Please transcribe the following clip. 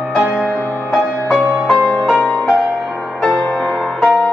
(no speech)